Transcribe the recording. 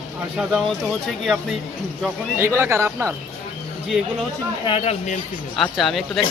আর সাধারণত হচ্ছে কি আপনি যখনই এইগুলা কার আপনার? জি, এগুলো হচ্ছে adult male female. আচ্ছা, আমি একটু।